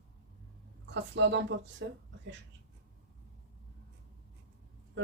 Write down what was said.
Kaslı adam portresi arkadaşlar.